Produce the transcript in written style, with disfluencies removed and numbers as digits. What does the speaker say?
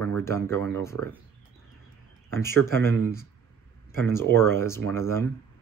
When we're done going over it. I'm sure Pemmin's Aura is one of them.